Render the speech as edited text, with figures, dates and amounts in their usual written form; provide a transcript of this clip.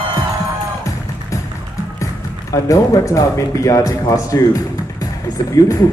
Anoratha Minpiyati costume is a beautiful.